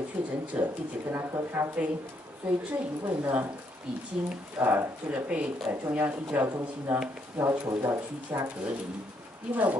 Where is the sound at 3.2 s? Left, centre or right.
Right.